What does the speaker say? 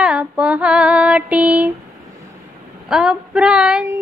पहाटी. अभ्रां.